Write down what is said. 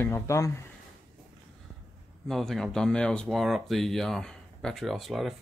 Another thing I've done now is wire up the battery isolator.